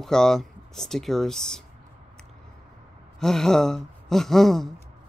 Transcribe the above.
Stickers.